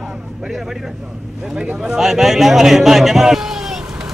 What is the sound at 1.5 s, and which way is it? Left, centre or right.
Speech, right.